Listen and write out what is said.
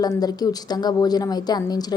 అందరికీ ఉచితంగా భోజనం అయితే అందించడం.